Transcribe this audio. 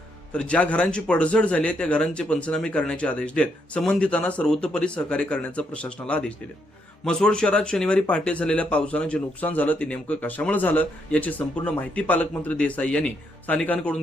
तर ज्या घरांची पडझड झाली आहे त्या घरांचे पंचनामे करण्याचे आदेश देत संबंधितांना सर्वतोपरी सहकार्य करण्याचा प्रशासनाला आदेश दिले. म्हसवड शहरात शनिवारी पहाटे झालेल्या पावसानं जे नुकसान झालं ते नेमकं कशामुळे झालं याची संपूर्ण माहिती पालकमंत्री देसाई यांनी स्थानिकांकडून.